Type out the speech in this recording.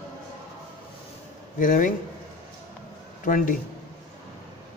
We are having 20.